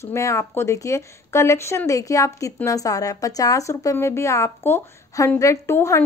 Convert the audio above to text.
में आपको देखिए कलेक्शन देखिए आप कितना सारा है। 50 रुपए में भी आपको 100 200।